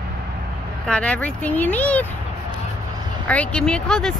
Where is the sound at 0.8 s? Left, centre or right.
Centre.